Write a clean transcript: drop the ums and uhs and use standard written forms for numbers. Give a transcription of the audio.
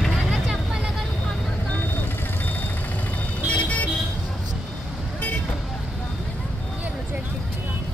चप्पल अगर उतारना उतार दो। ये लो जैकेट।